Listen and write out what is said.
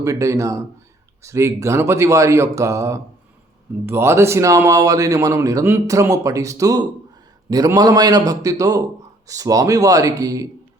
బిడ్డైన శ్రీ గణపతి వారి యొక్క ద్వాదశి నామావళిని మనం నిరంతరము పఠిస్తూ నిర్మలమైన భక్తితో స్వామివారికి.